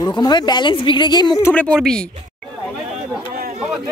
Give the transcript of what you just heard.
ওরকম ভাবে ব্যালেন্স বিগড়ে গিয়ে মুখ থুবড়ে পড়বি।